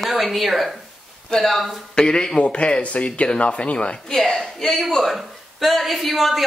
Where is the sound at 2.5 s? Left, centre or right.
Left.